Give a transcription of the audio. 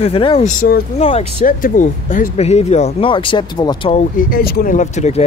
Everything else, so it's not acceptable, his behaviour, not acceptable at all. He is going to live to regret.